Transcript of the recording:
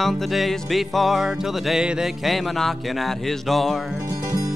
The days before, till the day they came a-knocking at his door.